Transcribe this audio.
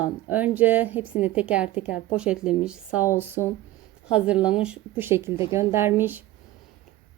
Önce hepsini teker teker poşetlemiş, sağ olsun hazırlamış, bu şekilde göndermiş.